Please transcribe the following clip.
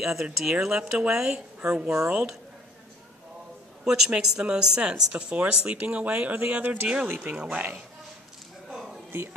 Other deer leapt away, her world. Which makes the most sense, the forest leaping away or the other deer leaping away? The